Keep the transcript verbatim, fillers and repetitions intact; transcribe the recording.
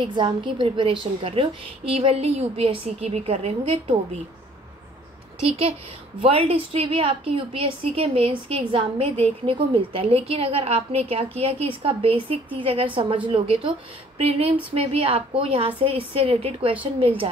Exam की preparation कर रहे हो, evenly U P S C की भी कर रहे होंगे तो भी ठीक है। वर्ल्ड हिस्ट्री भी आपकी U P S C के मेंस के एग्जाम में देखने को मिलता है, लेकिन अगर आपने क्या किया कि इसका बेसिक चीज़ अगर समझ लोगे तो प्रीलिम्स में भी आपको यहाँ से इससे रिलेटेड क्वेश्चन मिल जाए।